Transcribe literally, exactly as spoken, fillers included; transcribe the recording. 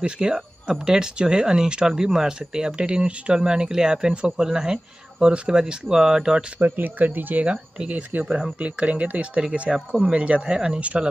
इसके अपडेट्स जो है अनइंस्टॉल भी मार सकते हैं। अपडेट इंस्टॉल में आने के लिए ऐप इन्फो खोलना है और उसके बाद इस डॉट्स पर क्लिक कर दीजिएगा, ठीक है। इसके ऊपर हम क्लिक करेंगे तो इस तरीके से आपको मिल जाता है अनइंस्टॉल।